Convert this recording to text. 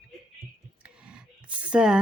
Це.